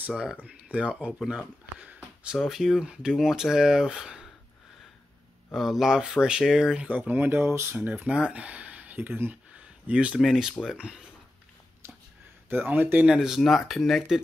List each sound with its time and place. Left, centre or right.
0.7 s speech: right
1.3 s a sound: right
2.4 s speech: centre
5.5 s speech: centre
7.0 s speech: right
8.1 s speech: centre
9.6 s a sound: right
10.2 s speech: centre
12.4 s speech: right
13.0 s speech: centre
13.4 s speech: centre